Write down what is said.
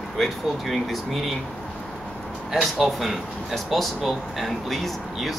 Grateful during this meeting as often as possible, and please use